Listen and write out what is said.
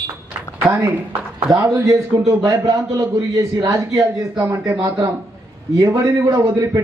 కానీ దాడులు చేసుకుంటూ భయభ్రాంతులకు గురి చేసి రాజకీయాలు చేస్తామంటే మాత్రం ఎవరిని కూడా వదిలిపెట్టి.